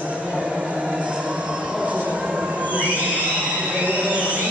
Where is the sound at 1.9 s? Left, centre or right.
Right.